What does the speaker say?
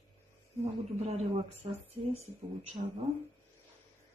Много добра релаксация се получава.